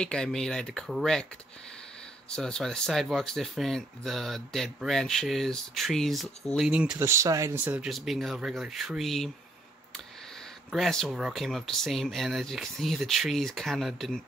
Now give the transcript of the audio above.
I made, I had to correct. So that's why the sidewalk's different, the dead branches, the trees leaning to the side instead of just being a regular tree. Grass overall came up the same, and as you can see, the trees kind of didn't